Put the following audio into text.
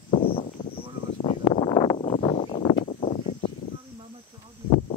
One of us meet up. She's probably Mama.